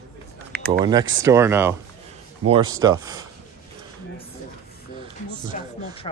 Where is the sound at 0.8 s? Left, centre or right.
Centre.